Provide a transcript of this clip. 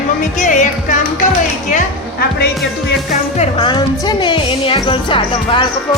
Mummy કે એક કામ કરો, એ કે આપણે, કે તું એક કામ કર, વાણંદ છે ને એની આગળ જા, તમે વાળ કપાવવા.